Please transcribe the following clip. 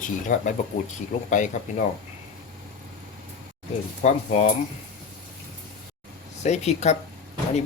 ฉีกครับใบมะกรูดฉีกลงไปครับพี่น้อง เพิ่มความหอม ใส่พริกครับอันนี้